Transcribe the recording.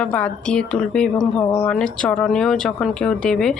বাদ দিয়ে তুলবে এবং ভগবানের চরণেও যখন কেউ দেবে।